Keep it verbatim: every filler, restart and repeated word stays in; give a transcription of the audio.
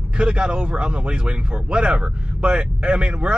Could have got over. I don't know what he's waiting for. Whatever. But, I mean, we're